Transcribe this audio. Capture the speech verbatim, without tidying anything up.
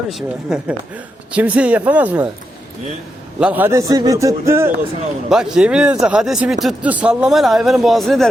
Mi? Kimse yapamaz mı? Niye? Lan Hades'i bir tuttu. Bak yemin ederim size Hades'i bir tuttu, sallamayla hayvanın boğazını der.